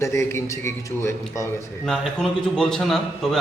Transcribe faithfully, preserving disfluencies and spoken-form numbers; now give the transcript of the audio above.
থেকে কিনছে কি কিছু এখন পাওয়া গেছে? না, এখনও কিছু বলছে না, তবে।